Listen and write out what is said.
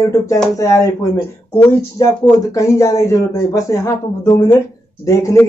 YouTube channel तैयार है phone में। कोई चीज आपको कहीं जाने की जरूरत नहीं, बस यहाँ पर 2 मिनट देखने।